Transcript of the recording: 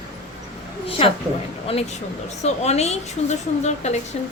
7 point, অনেক সুন্দর। So অনেক সুন্দর সুন্দর কালেকশন।